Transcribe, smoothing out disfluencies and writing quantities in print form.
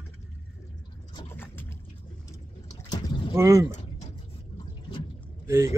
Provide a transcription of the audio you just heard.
Boom. There you go.